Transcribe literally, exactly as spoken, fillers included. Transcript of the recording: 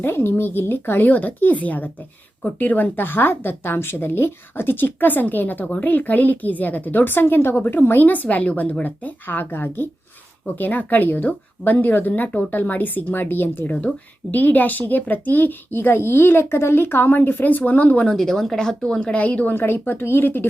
ನಿಮಗಿಲ್ಲಿ ಕಳೆಯೋದಕ್ಕೆ easy ಆಗುತ್ತೆ. ಕೊಟ್ಟಿರುವಂತಹ ದತ್ತಾಂಶದಲ್ಲಿ ಅತಿ ಚಿಕ್ಕ ಸಂಖ್ಯೆಯನ್ನು ತಗೊಂಡ್ರೆ ಇಲ್ಲಿ ಕಳೀಲಿಕ್ಕೆ ಈಸಿ ಆಗುತ್ತೆ. ದೊಡ್ಡ ಸಂಖ್ಯೆಯನ್ನು ತಗೊಬಿಟ್ರೆ ಮೈನಸ್ ವ್ಯಾಲ್ಯೂ ಬಂದುಬಿಡುತ್ತೆ. ಹಾಗಾಗಿ, ಓಕೆನಾ, ಕಳೆಯೋದು, ಬಂದಿರೋದನ್ನ ಟೋಟಲ್ ಮಾಡಿ ಸಿಗ್ಮಾ ಡಿ ಅಂತ ಇಡೋದು. ಡಿ ಡ್ಯಾಶಿಗೆ ಪ್ರತಿ, ಈಗ ಈ ಲೆಕ್ಕದಲ್ಲಿ ಕಾಮನ್ ಡಿಫ್ರೆನ್ಸ್ ಒಂದೊಂದು ಒಂದೊಂದಿದೆ. ಒಂದು ಕಡೆ ಹತ್ತು, ಒಂದು ಕಡೆ ಐದು, ಒಂದು ಕಡೆ ಇಪ್ಪತ್ತು, ಈ ರೀತಿ.